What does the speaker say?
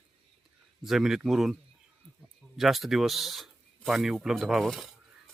जमिनीत मुरून जास्त दिवस पाणी उपलब्ध व्हावं.